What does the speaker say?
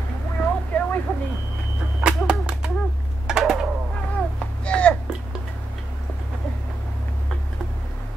Weird, get away from me.